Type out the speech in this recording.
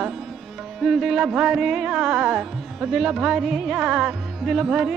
दिल भरिया, दिल भरिया, दिल भरिया।